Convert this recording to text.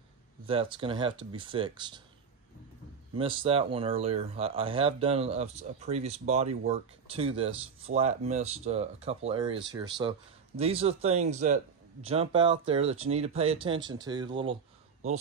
That's going to have to be fixed. Missed that one earlier. I have done a previous body work to this, flat missed a couple areas here. So these are things that jump out there that you need to pay attention to, the little